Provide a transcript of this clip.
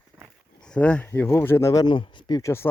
Це його вже, напевно, з півчаса.